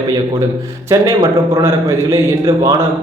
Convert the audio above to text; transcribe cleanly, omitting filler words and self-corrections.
பெய்யக்கூடும். சென்னை மற்றும் புறநகர் பகுதிகளில் இன்று வானம்.